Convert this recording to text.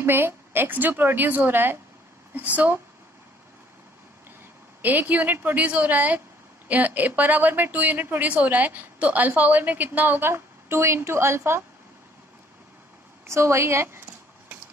में एक्स जो प्रोड्यूस हो रहा है, सो एक यूनिट प्रोड्यूस हो रहा है पर आवर में, 2 यूनिट प्रोड्यूस हो रहा है, तो अल्फा our में कितना होगा? 2 into alpha. सो वही है।